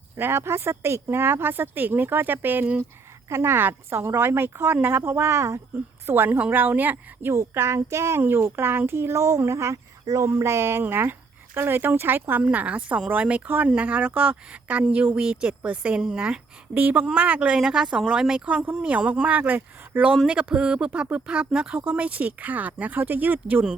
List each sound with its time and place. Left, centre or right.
0.2 s speech: right
3.2 s speech: right
3.9 s speech: right
4.3 s speech: right
6.1 s a woman's voice: right
7.3 s speech: right
9.5 s speech: right
10.8 s speech: right
12.4 s speech: right
16.7 s a woman's voice: right
17.6 s speech: centre
19.3 s a woman's voice: right
20.2 s speech: right